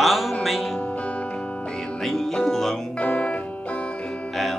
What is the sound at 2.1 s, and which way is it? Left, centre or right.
Music, centre.